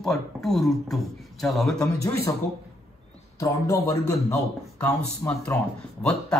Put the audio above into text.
પર 2 √2. ચાલો, હવે તમે જોઈ શકો, 3નો વર્ગ 9, કૌંસમાં 3 વત્તા.